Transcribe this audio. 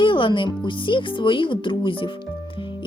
Ним усіх своїх друзів.